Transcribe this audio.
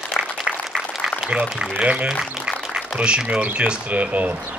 Gratulujemy. Prosimy orkiestrę o